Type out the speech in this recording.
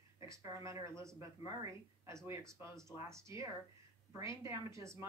Experimenter Elizabeth Murray, as we exposed last year, brain damages.